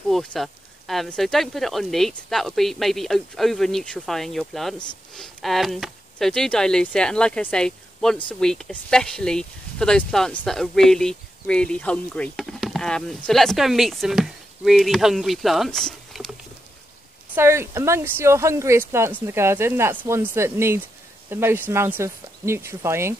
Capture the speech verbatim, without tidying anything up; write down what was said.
Water. Um, so don't put it on neat, that would be maybe over nutrifying your plants. Um, so do dilute it, and like I say, once a week, especially for those plants that are really, really hungry. Um, so let's go and meet some really hungry plants. So amongst your hungriest plants in the garden, that's ones that need the most amount of nutrifying.